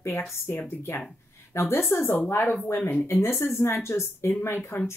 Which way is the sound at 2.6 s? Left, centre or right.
Left.